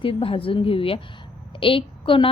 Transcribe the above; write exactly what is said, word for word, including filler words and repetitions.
भाजून घेऊया. एक कोणा.